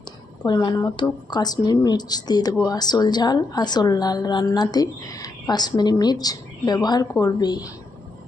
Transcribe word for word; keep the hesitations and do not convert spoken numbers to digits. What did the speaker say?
পরিমাণ মতো কাশ্মীরি মির্চ দিয়ে দেবো। আসল ঝাল আসল লাল, রান্নাতে কাশ্মীরি মির্চ ব্যবহার করবেই।